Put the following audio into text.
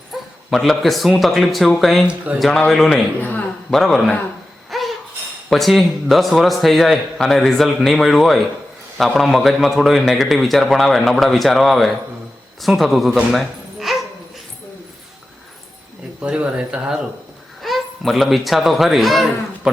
મતલબ કે શું તકલીફ છે એવું કંઈ જણાવેલું નહીં, બરાબર ને? પછી 10 વર્ષ થઈ જાય અને રિઝલ્ટ નહીં મળ્યું હોય તો આપણા મગજમાં થોડો નેગેટિવ વિચાર પણ આવે, નબળા વિચારો આવે. શું થતું હતું તમને? એક પરિવાર એટલે સારું. મતલબ ઈચ્છા તો ખરી પણ.